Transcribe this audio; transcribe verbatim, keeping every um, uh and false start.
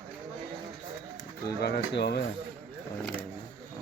দুই বাঘা কি হবে?